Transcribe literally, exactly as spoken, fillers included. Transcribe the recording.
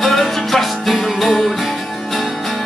To trust in the Lord.